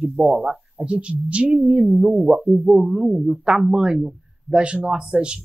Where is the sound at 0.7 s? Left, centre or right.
Right.